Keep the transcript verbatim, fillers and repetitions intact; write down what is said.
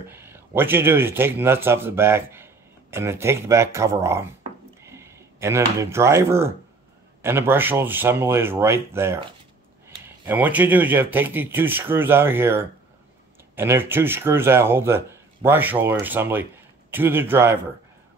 What you do is you take the nuts off the back and then take the back cover off. And then the driver and the brush holder assembly is right there. And what you do is you have to take these two screws out here, and there's two screws that hold the brush holder assembly to the driver.